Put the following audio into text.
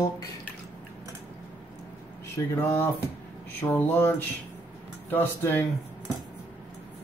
Shake it off. Shore lunch, dusting.